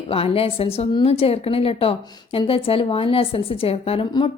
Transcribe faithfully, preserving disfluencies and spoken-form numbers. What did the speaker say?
Vanilla essence ഒന്നും ചേർക്കണില്ല കേട്ടോ. എന്താ വെച്ചാൽ വാനില എസൻസ് ചേർത്താലും.